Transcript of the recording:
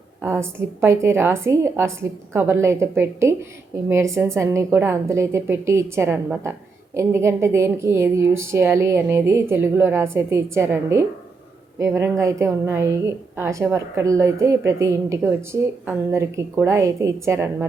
ఆ స్లిప్ అయితే రాసి ఆ స్లిప్ కవర్లో అయితే పెట్టి ఈ మెడిసిన్స్ అన్నీ కూడా అందులో అయితే పెట్టి ఇచ్చారనమాట. ఎందుకంటే దేనికి ఏది యూజ్ చేయాలి అనేది తెలుగులో రాసి అయితే ఇచ్చారండి. వివరంగా అయితే ఉన్నాయి. ఆశా వర్కర్లు అయితే ప్రతి ఇంటికి వచ్చి అందరికీ కూడా అయితే ఇచ్చారనమాట.